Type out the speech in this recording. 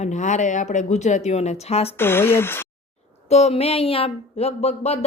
અને હારે આપણે ગુજરાતીઓને છાશ તો હોય જ. તો મેં અહીંયા લગભગ બધા.